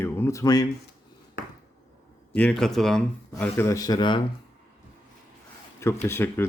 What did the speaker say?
Unutmayın. Yeni katılan arkadaşlara çok teşekkür.